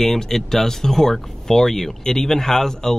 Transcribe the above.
Games, it does the work for you. It even has a